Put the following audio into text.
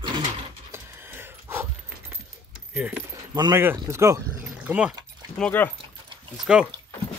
Here, Come on, Mega, let's go. Come on. Come on, girl. Let's go.